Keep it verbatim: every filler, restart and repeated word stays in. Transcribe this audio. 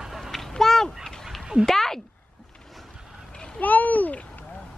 Dad. Dad. Dad.